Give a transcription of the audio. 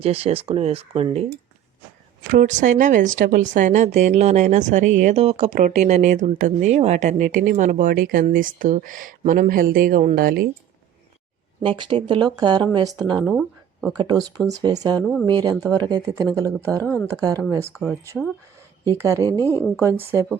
Adjust చేసుకుని వేసుకోండి. Fruits అయినా వెజిటబుల్స్ అయినా దేనిలోనైనా సరే ఏదో ఒక ప్రోటీన్ అనేది ఉంటుంది. వాటన్నిటిని మన బాడీకి అందిస్తూ మనం హెల్తీగా ఉండాలి. నెక్స్ట్ ఇందులో కారం వేస్తున్నాను. ఒక 2 స్పూన్స్ వేసాను. మీరు ఎంతవరకు అయితే తినగలుగుతారో అంత కారం వేసుకోవచ్చు. ఈ కర్రీని ఇంకొంచెంసేపు.